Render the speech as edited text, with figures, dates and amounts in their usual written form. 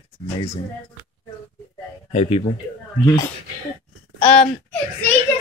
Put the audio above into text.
It's amazing. Hey, people.